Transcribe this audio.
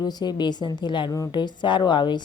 છે. બેસનથી લાડુનો ટેસ્ટ સારો આવે છે.